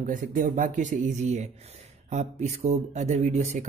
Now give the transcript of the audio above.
कर सकते हैं और बाकी से ईजी है। आप इसको अदर वीडियो से।